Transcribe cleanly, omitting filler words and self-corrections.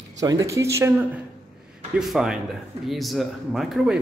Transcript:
So in the kitchen you find this microwave.